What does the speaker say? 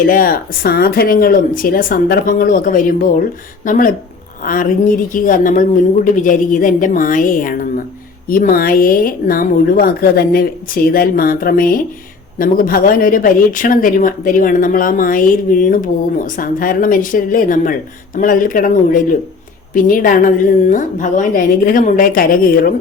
ചില സാധനങ്ങളും ചില സന്ദർഭങ്ങളും ഒക്കെ വരുമ്പോൾ നമ്മൾ അറിഞ്ഞിരിക്കുക, നമ്മൾ മുൻകൂട്ടി വിചാരിക്കുക ഇതെന്റെ മായയാണെന്ന്. ഈ മായയെ നാം ഒഴിവാക്കുക തന്നെ ചെയ്താൽ മാത്രമേ നമുക്ക് ഭഗവാൻ ഒരു പരീക്ഷണം തരുവാണ്. നമ്മൾ ആ മായയിൽ വീണു പോകുമോ? സാധാരണ മനുഷ്യരല്ലേ നമ്മളതിൽ കിടന്ന് ഉഴലും. പിന്നീടാണ് അതിൽ നിന്ന് ഭഗവാന്റെ അനുഗ്രഹമുണ്ടായി കരകയറും.